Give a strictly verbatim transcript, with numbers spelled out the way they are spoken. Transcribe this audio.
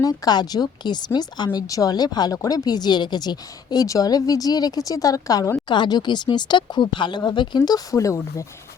কাজু কিশমিশ আমি জলে ভালো করে ভিজিয়ে রেখেছি। এই জলে ভিজিয়ে রেখেছি তার কারণ কাজু কিশমিশটা খুব ভালোভাবে কিন্তু ফুলে উঠবে।